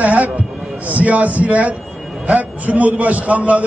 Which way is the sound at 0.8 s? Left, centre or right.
Right.